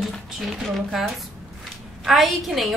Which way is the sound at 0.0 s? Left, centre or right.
Centre.